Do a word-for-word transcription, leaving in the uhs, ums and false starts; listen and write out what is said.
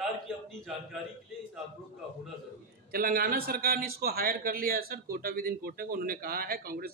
सरकार की अपनी जानकारी के लिए इन आंकड़ों का होना जरूरी है। तेलंगाना सरकार ने इसको हायर कर लिया है sir, Kota with in Kota को उन्होंने कहा है कांग्रेस।